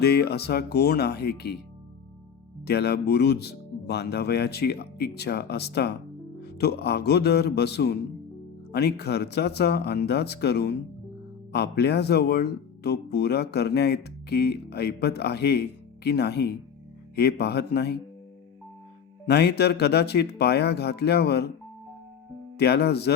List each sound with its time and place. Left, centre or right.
0.0 s speech: left
2.6 s speech: left
19.2 s speech: left
22.5 s speech: left